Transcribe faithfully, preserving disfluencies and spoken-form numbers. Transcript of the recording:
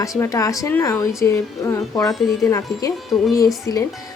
মাসিমাটা আসেন না ওই যে পড়াতে দিতে নাতিকে, তো উনি এসেছিলেন।